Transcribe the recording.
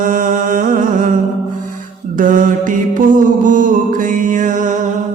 దాటిపోబోకయ్యా.